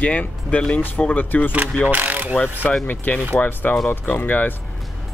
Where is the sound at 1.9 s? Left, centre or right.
Right.